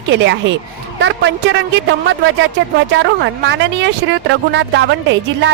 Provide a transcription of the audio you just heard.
केले आहे. तर पंचरंगी धम्मध्वजाचे ध्वजारोहण माननीय श्रीयुत रघुनाथ गावंडे, जिल्हा.